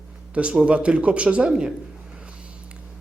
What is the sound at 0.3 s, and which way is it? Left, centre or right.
Speech, right.